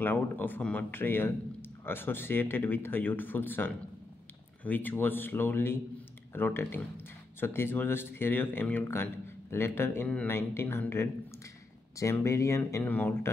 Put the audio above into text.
Cloud of a material associated with a youthful sun, which was slowly rotating. So this was a theory of Immanuel Kant. Later in 1900, Chamberlain and Moulton.